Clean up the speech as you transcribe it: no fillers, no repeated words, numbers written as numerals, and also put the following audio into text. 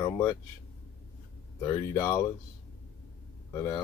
How much? $30 an